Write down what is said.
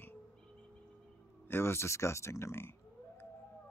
It was disgusting to me.